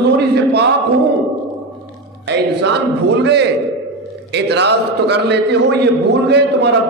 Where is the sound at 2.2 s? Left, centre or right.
Right.